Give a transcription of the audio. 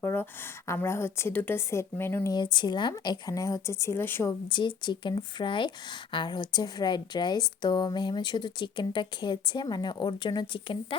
তারপরও আমরা হচ্ছে দুটো সেট মেনু নিয়েছিলাম। এখানে হচ্ছে ছিল সবজি, চিকেন ফ্রাই আর হচ্ছে ফ্রাইড রাইস। তো মেহমেদ শুধু চিকেনটা খেয়েছে, মানে ওর জন্য চিকেনটা।